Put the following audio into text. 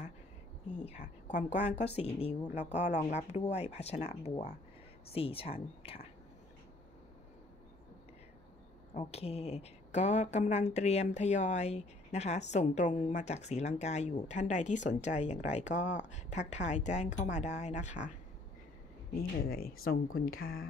นี่ค่ะ ความกว้างก็ 4 นิ้ว แล้วก็รองรับด้วยภาชนะบัว 4 ชั้นค่ะ โอเค ก็กำลังเตรียมทยอยนะคะ ส่งตรงมาจากศรีลังกาอยู่ ท่านใดที่สนใจอย่างไรก็ทักทายแจ้งเข้ามาได้นะคะ นี่เลยทรงคุณค่า